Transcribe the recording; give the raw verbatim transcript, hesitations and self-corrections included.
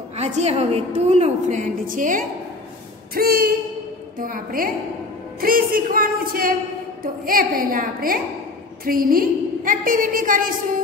આજે હવે ટુનો ફ્રેન્ડ છે થ્રી, તો આપણે થ્રી શીખવાનું છે. તો એ પહેલાં આપણે થ્રીની એક્ટિવિટી કરીશું.